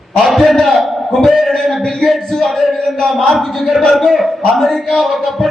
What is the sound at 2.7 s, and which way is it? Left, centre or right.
Speech, centre.